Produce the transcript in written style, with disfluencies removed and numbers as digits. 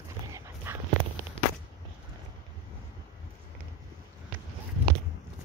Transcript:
Nie ma tam.